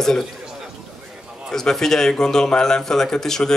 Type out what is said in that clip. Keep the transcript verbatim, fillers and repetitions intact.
Ezelőtt. Közben figyeljük, gondolom, ellenfeleket is, ugye.